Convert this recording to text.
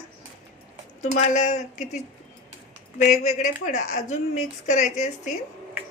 तुम्हाला किती वेगवेगळे फळं अजून मिक्स करायचे असतील.